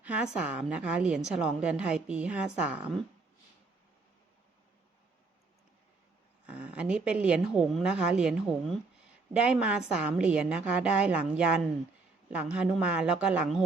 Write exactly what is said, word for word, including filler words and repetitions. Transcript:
ห้าสามนะคะ เหรียญฉลองเรือนไทยปีห้าสาม อันนี้เป็นเหรียญหงส์นะคะ เหรียญหงส์ได้มาสามเหรียญนะคะ ได้หลังยัน หลังหนุมานแล้วก็หลังห